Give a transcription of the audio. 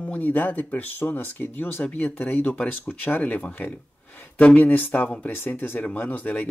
Comunidad de personas que Dios había traído para escuchar el Evangelio. También estaban presentes hermanos de la